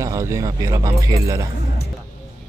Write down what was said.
او دویمه پیره بمخیل لره.